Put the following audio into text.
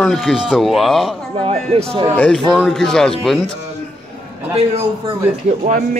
Veronica's daughter. Right, listen. There's Veronica's husband. I've been all through it. You've got 1